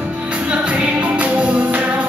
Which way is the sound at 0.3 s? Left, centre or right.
Right.